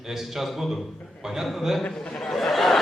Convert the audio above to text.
Я сейчас буду. Понятно, да?